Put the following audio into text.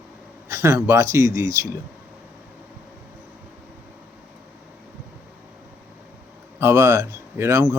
বাঁচিয়ে দিয়েছিল। আবার এরম।